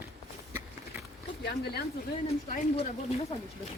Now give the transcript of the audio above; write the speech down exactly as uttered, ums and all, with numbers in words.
Guck, wir haben gelernt, zu rillen im Stein, wo da wurden Messer geschliffen.